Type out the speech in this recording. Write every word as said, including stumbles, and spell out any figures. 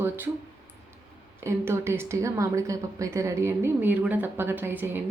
ఎంతో టేస్టీగా మామిడికాయ పప్పు అయితే రెడీ అండి. మీరు కూడా తప్పక ట్రై చేయండి.